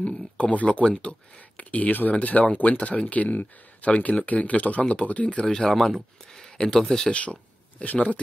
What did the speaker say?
Como os lo cuento. Y ellos obviamente se daban cuenta, saben quién lo está usando, porque tienen que revisar a mano. Entonces eso, es una.